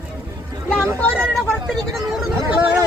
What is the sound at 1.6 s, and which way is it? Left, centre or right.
Speech, centre.